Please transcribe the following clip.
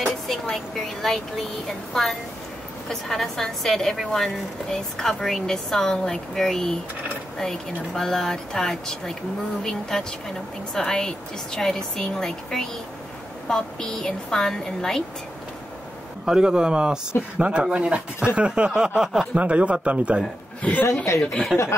To sing like very lightly and fun because Hara-san said everyone is covering this song like very like in a ballad touch, like moving touch kind of thing. So I just try to sing like very poppy and fun and light. ありがとうございます。なんか、なんか良かったみたい。何か言う。